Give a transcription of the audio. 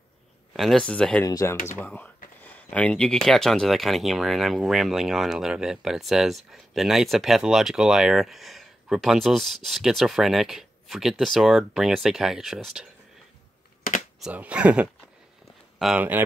And this is a hidden gem as well. I mean, you could catch on to that kind of humor, and I'm rambling on a little bit, but it says, "The knight's a pathological liar, Rapunzel's schizophrenic, forget the sword, bring a psychiatrist." So, and I